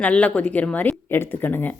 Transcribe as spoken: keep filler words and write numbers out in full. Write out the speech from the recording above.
நல்லா கொதிக்கிற மாதிரி எடுத்துக்கணுங்க.